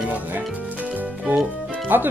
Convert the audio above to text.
ますね。こう、後